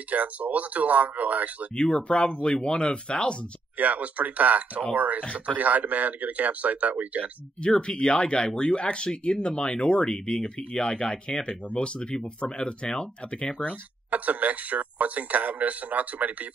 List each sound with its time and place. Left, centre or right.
0.1 s speech: right
1.8 s speech: left
3.7 s speech: right
5.2 s speech: left
5.6 s speech: right
7.6 s speech: left
14.1 s speech: right